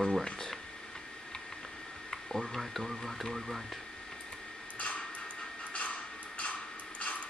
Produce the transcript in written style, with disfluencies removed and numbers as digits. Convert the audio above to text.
Alright. Alright, alright, alright.